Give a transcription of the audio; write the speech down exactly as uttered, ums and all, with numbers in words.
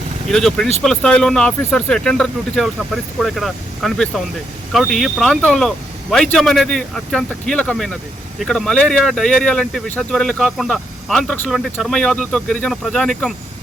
ఈరోజు ప్రిన్సిపల్ స్థాయిలో ఉన్న officers attender duty చేయాల్సిన పరిస్థితి కూడా ఇక్కడ కనిపిస్తూ ఉంది. కాబట్టి ఈ ప్రాంతంలో వైద్యం అనేది అత్యంత కీలకమైనది. ఇక్కడ మలేరియా, డయేరియా లాంటి విషజ్వరాలు కాకుండా ఆంత్రాక్స్ వంటి చర్మవ్యాధులతో గిరిజన ప్రజానికం.